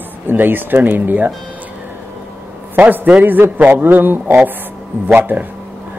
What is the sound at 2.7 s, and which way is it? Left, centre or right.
A man's voice, right.